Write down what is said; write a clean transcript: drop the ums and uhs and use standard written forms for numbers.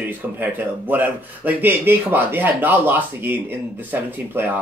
Compared to whatever, like they come on, they had not lost a game in the 17 playoffs.